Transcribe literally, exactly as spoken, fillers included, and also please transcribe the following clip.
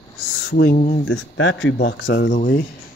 Swing this battery box out of the way.